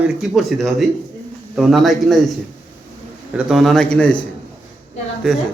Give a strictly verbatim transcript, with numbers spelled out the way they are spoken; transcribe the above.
এটা কি পড়ছি দেখো দি, তোমার নানাই কিনে দিছে, এটা তোমার নানাই কিনে দিছে, ঠিক আছে।